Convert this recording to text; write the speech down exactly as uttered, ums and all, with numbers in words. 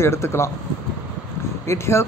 எடுத்துக்கலாம். It help.